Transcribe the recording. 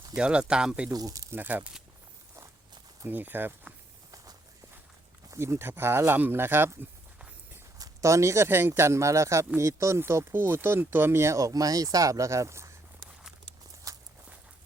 เดี๋ยวเราตามไปดูนะครับ นี่ครับ อินทผลัมนะครับ ตอนนี้ก็แทงจันทร์มาแล้วครับ มีต้นตัวผู้ต้นตัวเมียออกมาให้ทราบแล้วครับ